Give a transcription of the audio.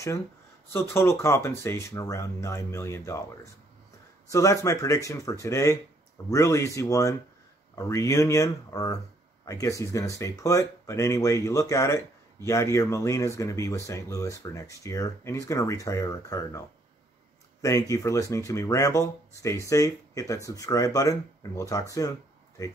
So total compensation around $9 million. So that's my prediction for today. A real easy one, a reunion, or I guess he's going to stay put. But anyway you look at it, Yadier Molina is going to be with St. Louis for next year, and he's going to retire a Cardinal. Thank you for listening to me ramble. Stay safe, hit that subscribe button, and we'll talk soon. Take